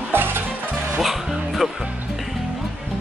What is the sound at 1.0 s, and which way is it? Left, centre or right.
Music, centre.